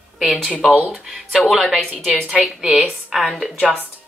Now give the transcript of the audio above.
Being too bold. So all I basically do is take this and just